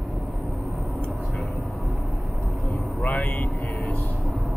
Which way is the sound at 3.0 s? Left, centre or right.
Left.